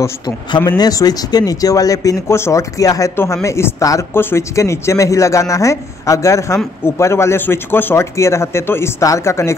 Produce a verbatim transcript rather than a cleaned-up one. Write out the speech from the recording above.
दोस्तों हमने स्विच के नीचे वाले पिन को शॉर्ट किया है तो हमें इस तार को स्विच के नीचे में ही लगाना है। अगर हम ऊपर वाले स्विच को शॉर्ट किए रहते तो इस तार का कनेक्शन।